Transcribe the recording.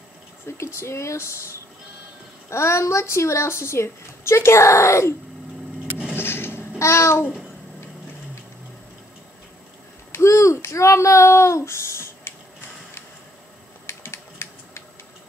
Freaking serious? Let's see what else is here. Chicken! Ow! Woo! Geronimos!